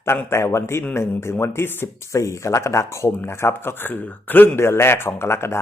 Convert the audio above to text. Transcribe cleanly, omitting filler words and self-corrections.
ตั้งแต่วันที่ 1 ถึงวันที่ 14 กรกฎาคมนะครับ ก็คือครึ่งเดือนแรกของกรกฎา